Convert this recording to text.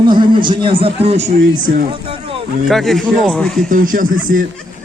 Нагородження запрошуються Как их много. Учасники та учасниці.